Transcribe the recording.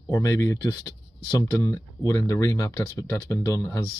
Or maybe it just something within the remap that's been done has